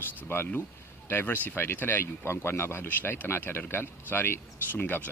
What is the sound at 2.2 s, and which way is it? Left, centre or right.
A man's voice, left.